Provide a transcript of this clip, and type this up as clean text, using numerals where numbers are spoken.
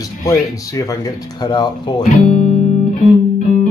Just play it and see if I can get it to cut out fully.